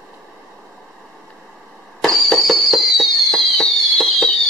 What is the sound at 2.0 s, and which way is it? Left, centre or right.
Fireworks, centre.